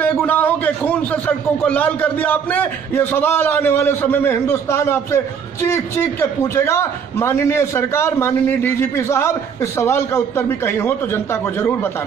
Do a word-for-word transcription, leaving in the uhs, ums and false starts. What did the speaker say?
बेगुनाहों के खून से सड़कों को लाल कर दिया आपने। ये सवाल आने वाले समय में हिंदुस्तान आपसे चीख चीख के पूछेगा। माननीय सरकार, माननीय D G P साहब, इस सवाल का उत्तर भी कहीं हो तो जनता को जरूर बताना।